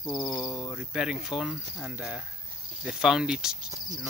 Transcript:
For repairing phone, and they found it.